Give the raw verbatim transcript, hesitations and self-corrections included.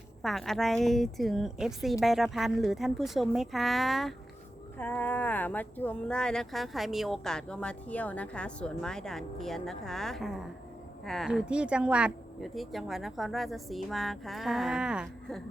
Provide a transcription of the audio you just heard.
ฝากอะไรถึง เอฟ ซี ใบระพันหรือท่านผู้ชมไหมคะ ค่ะ มาชมได้นะคะ ใครมีโอกาสก็มาเที่ยวนะคะสวนไม้ด่านเกวียนนะคะ ค่ะ ค่ะ อยู่ที่จังหวัด อยู่ที่จังหวัดนครราชสีมาค่ะ ค่ะ